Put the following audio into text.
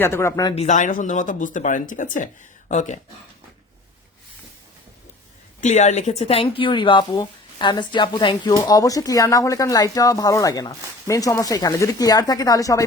যাতে করে আপনারা ডিজাইনও সুন্দর মতো বুঝতে পারেন, ঠিক আছে? ওকে, ক্লিয়ার লিখেছে, thank you Riba আপু, এমএসটি আপু, thank you. অবশ্যই ক্লিয়ার না হলে কারণ লাইভটা ভালো লাগে না, মেন সমস্যা এখানে। যদি ক্লিয়ার থাকে তাহলে সবাই।